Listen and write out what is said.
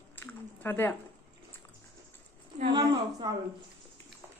Chade. Ngam rok chawi.